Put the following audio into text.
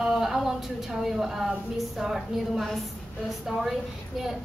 I want to tell you Mr. Needleman's story.